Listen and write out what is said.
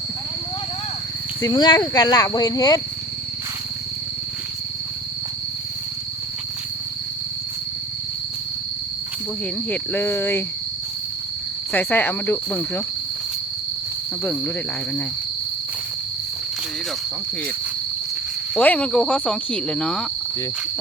สิเมื่อคือกันละบ่เห็นเฮ็ด บ่เห็นเห็ดเลย ใส่เอามาดูเบิ่งเถอะ มาเบิ่งดูได้หลายปานใด นี่ดอก2 ขีด โอ้ยมันก็พอ2 ขีดเลยเนาะ ดี